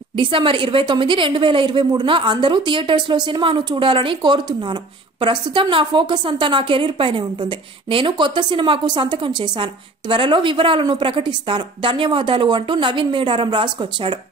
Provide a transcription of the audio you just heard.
December 29, 2023న అందరూ theatres లో సినిమాను చూడాలని కోరుతున్నాను. ప్రస్తుతం నా ఫోకస్ అంతా నా కెరీర్ పైనే ఉంటుంది. నేను కొత్త సినిమాకు సంతకం చేశాను. త్వరలో వివరాలను ప్రకటిస్తాను. ధన్యవాదాలు అంటూ నవీన్ మేడారం రాసుకొచ్చాడు.